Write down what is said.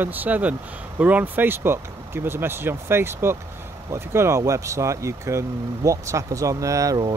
7. We're on Facebook. Give us a message on Facebook. Or if you go to our website, you can WhatsApp us on there, or